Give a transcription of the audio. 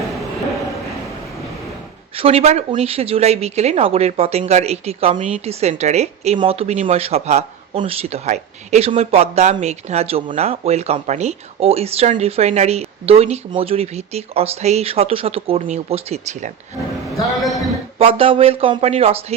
শনিবার 19শে জুলাই বিকেলে নগরের পতেঙ্গার একটি কমিউনিটি সেন্টারে এই মতবিনিময় সভা অনুষ্ঠিত হয়। এ সময় পদ্মা, মেঘনা, যমুনা ওয়েল কোম্পানি ও ইস্টার্ন রিফাইনারি দৈনিক মজুরি ভিত্তিক অস্থায়ী শত শত কর্মী উপস্থিত ছিলেন। পদ্মা ওয়েল কোম্পানির অস্থায়ী